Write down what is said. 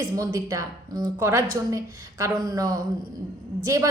মন্দিরটা করার জন্যে, কারণ যে বা